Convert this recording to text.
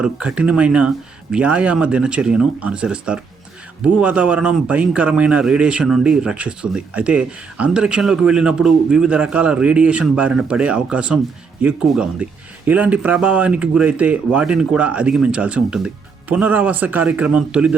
కఠినమైన వ్యాయామ దినచర్యను అనుసరిస్తారు. భూ వాతావరణం భయంకరమైన రేడియేషన్ నుండి రక్షిస్తుంది. అయితే అంతరిక్షంలోకి వెళ్ళినప్పుడు వివిధ రకాల రేడియేషన్ బారిన పడే అవకాశం ఎక్కువగా ఉంది. ఇలాంటి ప్రభావానికి గురైతే వాటిని కూడా అధిగమించాల్సి ఉంటుంది. పునరావాస కార్యక్రమం తొలి.